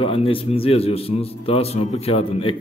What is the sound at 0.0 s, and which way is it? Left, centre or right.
A man's voice, left.